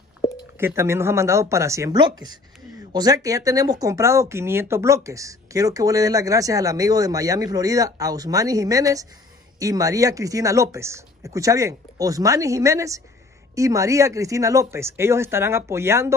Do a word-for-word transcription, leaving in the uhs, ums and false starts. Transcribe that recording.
Que también nos ha mandado para cien bloques. O sea que ya tenemos comprado quinientos bloques. Quiero que vos le des las gracias al amigo de Miami, Florida, a Osmani Jiménez y María Cristina López. Escucha bien, Osmani Jiménez y María Cristina López. Ellos estarán apoyando.